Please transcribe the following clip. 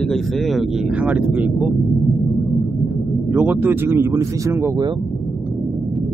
있어요. 여기 항아리 두 개 있고, 요것도 지금 이분이 쓰시는 거고요.